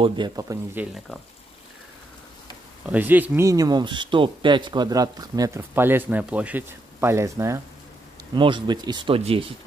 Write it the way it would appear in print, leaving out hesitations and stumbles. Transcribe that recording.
По понедельникам. Здесь минимум 105 квадратных метров полезная площадь. Полезная. Может быть и 110.